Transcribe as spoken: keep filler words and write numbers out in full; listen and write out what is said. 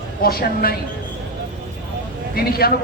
বসেন নাই। তিনি কেন?